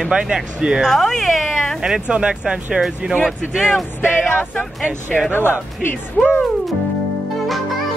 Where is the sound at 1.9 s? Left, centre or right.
Centre.